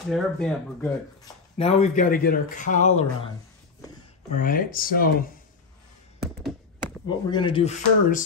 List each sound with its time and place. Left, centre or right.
0.1 s speech: centre
1.6 s speech: left
4.4 s speech: left
6.1 s tap: centre
7.1 s speech: centre